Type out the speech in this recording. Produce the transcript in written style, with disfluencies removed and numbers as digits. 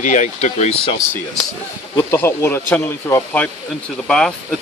88 degrees Celsius. With the hot water channeling through our pipe into the bath,